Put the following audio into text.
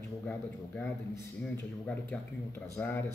Advogado, advogada, iniciante, advogado que atua em outras áreas.